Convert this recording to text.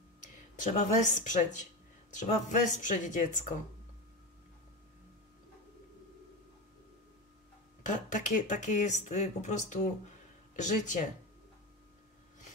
Trzeba wesprzeć. Trzeba wesprzeć dziecko. Takie jest po prostu życie.